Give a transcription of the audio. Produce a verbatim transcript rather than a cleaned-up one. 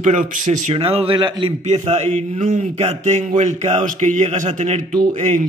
Súper obsesionado de la limpieza y nunca tengo el caos que llegas a tener tú en